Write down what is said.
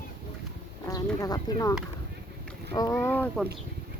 นี่แหละครับพี่น้อง โอ้ย คน